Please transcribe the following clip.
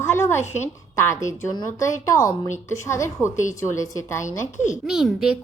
ভালোবাসেন তাদের জন্য তো এটা অমৃত স্বাদের হতেই চলেছে, তাই নাকি? নিন।